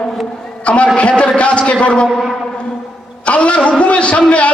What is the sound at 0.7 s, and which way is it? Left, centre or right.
A man's voice, left.